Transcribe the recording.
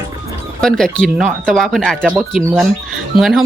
เพิ่นก็กินเนาะแต่ว่าเพิ่นอาจจะบ่กินเหมือนเฮา